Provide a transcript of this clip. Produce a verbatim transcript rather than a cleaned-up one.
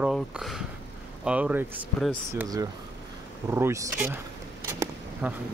Rock Aero Express yazıyor. Ruis'te. Heh.